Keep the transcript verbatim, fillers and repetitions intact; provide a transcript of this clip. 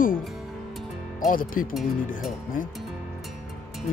Are the people we need to help, man.